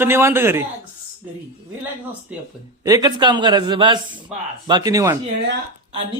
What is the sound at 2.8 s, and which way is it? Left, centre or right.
A man's voice, centre.